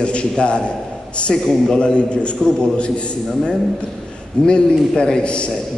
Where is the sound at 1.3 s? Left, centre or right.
Centre.